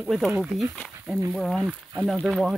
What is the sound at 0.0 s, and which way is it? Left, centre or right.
Speech, centre.